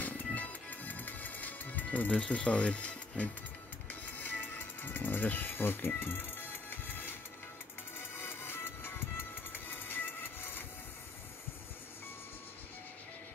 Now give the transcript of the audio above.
So this is how it is working.